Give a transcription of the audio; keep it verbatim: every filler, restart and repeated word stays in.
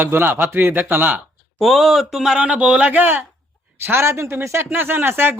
লাগতো না, পাত্রী দেখতা না। ও, তোমার না বউ লাগে? সারাদিন তুমি সেট না না।